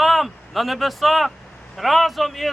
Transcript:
Там, на небесах, разом із